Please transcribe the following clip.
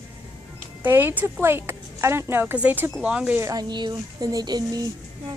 They took like, I don't know, because they took longer on you than they did me.